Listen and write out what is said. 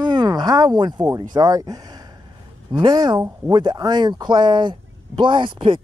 High 140s, all right? Now, with the Ironclad Blast Pick.